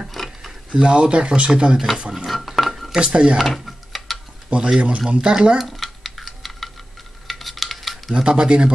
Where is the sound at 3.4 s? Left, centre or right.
Centre.